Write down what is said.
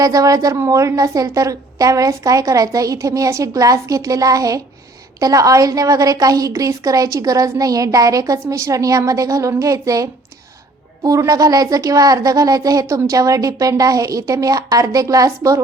जवळ जर मोल्ड नसेल तर त्यावेळेस काय करायचं, इथे मी असे ग्लास घेतलेला आहे, त्याला ऑइलने वगैरे काही ग्रीस करायची गरज नाही आहे, डायरेक्टच मिश्रण यामध्ये घालून घ्यायचं आहे. पूर्ण घालायचं किंवा अर्धं घालायचं हे तुमच्यावर डिपेंड आहे. इथे मी अर्धे ग्लास भरून.